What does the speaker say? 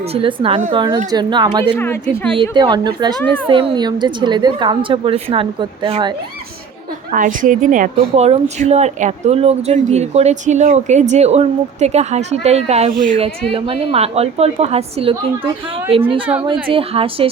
ছিল স্নান করানোর জন্য। আমাদের মধ্যে বিয়েতে অন্নপ্রাশনের সেম নিয়ম যে ছেলেদের গামছা পরে স্নান করতে হয়। আর সেই দিন এত গরম ছিল আর এত লোকজন ভিড় করেছিল ওকে যে ওর মুখ থেকে হাসিটাই গায়েব হয়ে গেছিলো। মানে অল্প অল্প হাসছিল, কিন্তু এমনি সময় যে হাসে।